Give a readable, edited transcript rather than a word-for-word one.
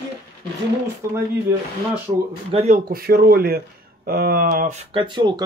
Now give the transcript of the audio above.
Где мы установили нашу горелку Ферроли в котел,